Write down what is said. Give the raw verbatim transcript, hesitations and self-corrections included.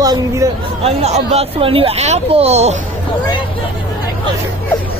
I'm gonna, I'm gonna unbox my new Apple.